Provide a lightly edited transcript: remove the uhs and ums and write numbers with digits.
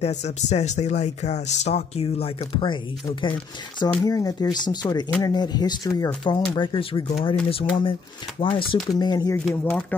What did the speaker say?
That's obsessed. They like stalk you like a prey, okay? So I'm hearing that there's some sort of internet history or phone records regarding this woman. Why is Superman here getting walked